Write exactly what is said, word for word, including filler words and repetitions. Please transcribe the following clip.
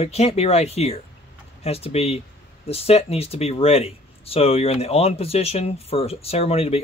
It can't be right here. It has to be, the set needs to be ready. So you're in the on position for ceremony to be.